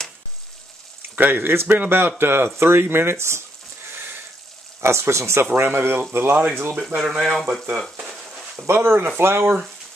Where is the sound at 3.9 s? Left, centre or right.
Right.